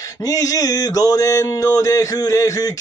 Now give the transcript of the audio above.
25年のデフレ不